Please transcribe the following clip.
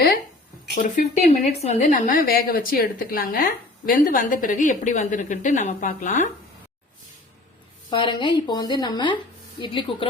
ஒரு 15 மினிட்ஸ் வந்து நம்ம வேக வச்சு எடுத்துக்கலாங்க. வெந்து வந்த பிறகு எப்படி வந்திருக்குன்ட்டு நம்ம பார்க்கலாம். பாருங்க, இப்போ வந்து நம்ம இட்லி குக்கரை